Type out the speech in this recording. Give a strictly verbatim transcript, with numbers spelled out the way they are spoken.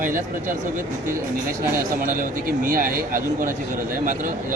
पहिल्याच प्रचार सभेत निते- निलेश राणे असं म्हणाले होते की मी आहे, अजून कोणाची गरज आहे. मात्र.